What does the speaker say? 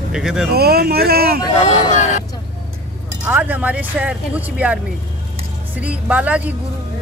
এখানে রুটি দিচ্ছে। आज हमारे शहर कूच बिहार में श्री बालाजी गुरु।